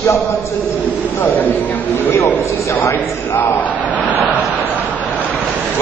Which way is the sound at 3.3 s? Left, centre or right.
Left.